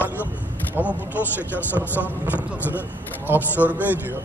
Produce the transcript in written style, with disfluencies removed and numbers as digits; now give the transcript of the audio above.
Yok. Ama bu toz şeker sarımsağın bütün tadını absorbe ediyor.